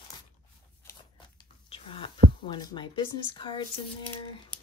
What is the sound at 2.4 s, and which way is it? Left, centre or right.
Speech, centre.